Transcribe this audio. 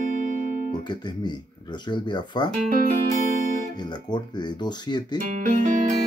Porque este es mi. Resuelve a fa el acorde de do 7.